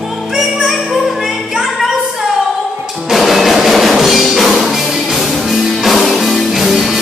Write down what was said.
Big black woman ain't got no soul.